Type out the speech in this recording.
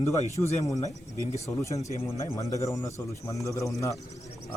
ముందుగా ఇష్యూస్ ఏమున్నాయి, దీనికి సొల్యూషన్స్ ఏమున్నాయి, మన దగ్గర ఉన్న సొల్యూషన్, మన దగ్గర ఉన్న.